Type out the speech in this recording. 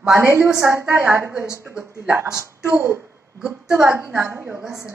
ಮನೆಯಲ್ಲೂ ಸಹಿತ ಯಾರಿಗೂ ಎಷ್ಟು ಗೊತ್ತಿಲ್ಲ, ಅಷ್ಟು ಗುಪ್ತವಾಗಿ ನಾನು ಯೋಗಾಸನ.